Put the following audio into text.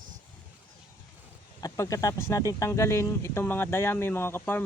At pagkatapos natin tanggalin itong mga dayami mga ka-farmers,